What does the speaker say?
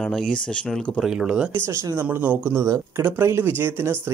ഈ സെഷനുകൾക്ക് പുറകിലുള്ളത്. ഈ സെഷനിൽ നമ്മൾ നോക്കുന്നത് കിടപ്രയിലെ വിജയത്തിന്.